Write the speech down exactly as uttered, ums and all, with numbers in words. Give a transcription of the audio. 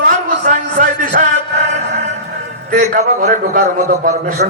হুসাইন সাইদি সাহেব, তিনি কাবা ঘরে ঢোকার মতো পারমিশন।